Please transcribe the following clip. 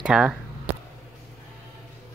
Huh?